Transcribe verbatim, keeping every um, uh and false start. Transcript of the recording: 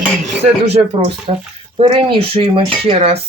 Все дуже просто. Перемішуємо ще раз.